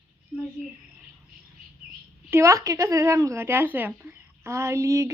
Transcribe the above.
म्हणजे ते वाक्य कसं आहे सांगू का? ते असं आहे, आली.